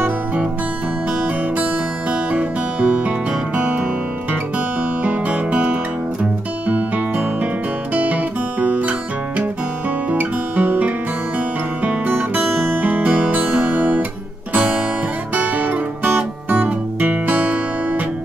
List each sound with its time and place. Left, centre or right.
2.3 s music: right
5.0 s music: right
7.9 s music: right
10.1 s music: right